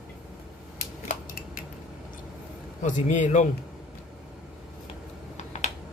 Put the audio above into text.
เอาสิมีลง